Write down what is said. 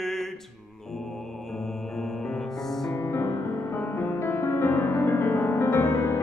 Loss.